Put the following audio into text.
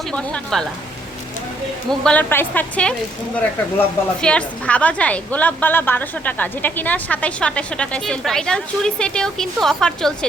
মুখবালা, মুখবালার price থাকছে এই সুন্দর একটা গোলাপ বালা। ফিয়ার্স, ভাবা যায়, গোলাপবালা 1200 টাকা, যেটা কিনা 2700 2800 টাকায় সেল। ব্রাইডাল চুড়ি সেটেও কিন্তু অফার চলছে।